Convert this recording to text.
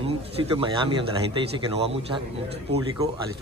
Un sitio en Miami donde la gente dice que no va mucho público al